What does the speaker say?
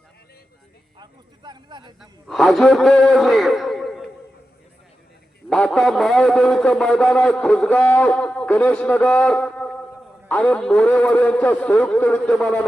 हाजीर ते वजीर. माता मळाईदेवीचं मैदान आहे. खुजगाव, गणेशनगर आणि मोरेवाडी यांच्या संयुक्त विद्यमानानं.